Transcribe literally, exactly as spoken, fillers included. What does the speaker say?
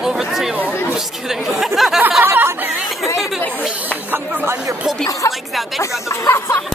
Over the table. I'm just kidding. Come from under, pull people's legs out, then grab the balloons.